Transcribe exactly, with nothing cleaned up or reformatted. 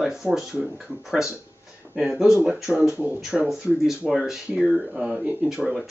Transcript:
Force to it and compress it. And those electrons will travel through these wires here uh, into our electronic.